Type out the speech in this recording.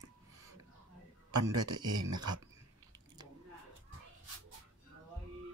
ปั้นด้วยตัวเองนะครับ